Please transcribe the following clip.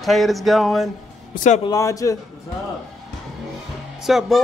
Potatoes going. What's up, Elijah? What's up? What's up, boy?